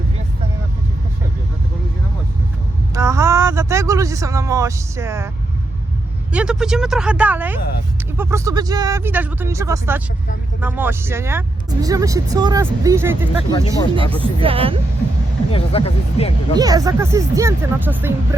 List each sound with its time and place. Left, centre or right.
2.9 s speech: centre
6.3 s speech: centre
14.0 s speech: centre
14.4 s speech: centre
15.5 s speech: centre
16.6 s speech: centre